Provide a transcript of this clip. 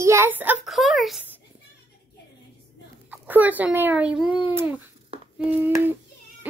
Yes, of course. Of course, I'm marry.